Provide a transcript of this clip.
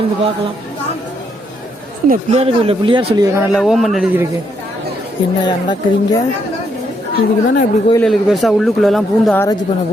இருந்து பார்க்கலாம். இந்த பிள்ளையார் கோயிலில் பிள்ளையார் சொல்லியிருக்காங்க, நல்லா ஓமன் எழுதியிருக்கு. என்ன நடக்குதுங்க? இதுக்கு தானே இப்படி கோயில்களுக்கு பெருசாக உள்ளுக்குள்ளெல்லாம் பூந்து ஆராய்ச்சி பண்ண.